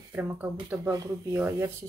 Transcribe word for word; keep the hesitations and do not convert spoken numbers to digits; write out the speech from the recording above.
Прямо как будто бы огрубела. Я все.